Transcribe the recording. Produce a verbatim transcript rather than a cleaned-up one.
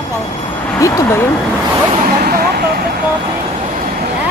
Dito ba yun? Uy, maganda oh, perfect coffee.